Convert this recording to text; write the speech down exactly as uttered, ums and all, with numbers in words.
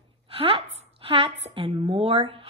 Hats, hats, and more